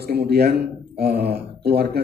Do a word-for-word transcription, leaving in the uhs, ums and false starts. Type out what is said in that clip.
Kemudian eh, keluarga.